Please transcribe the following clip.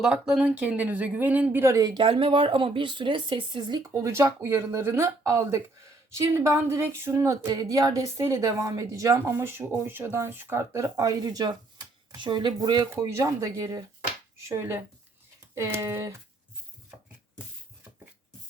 Odaklanın, kendinize güvenin. Bir araya gelme var ama bir süre sessizlik olacak uyarılarını aldık. Şimdi ben direkt şununla diğer desteğiyle devam edeceğim. Ama şu Osho'dan şu kartları ayrıca şöyle buraya koyacağım da geri. Şöyle.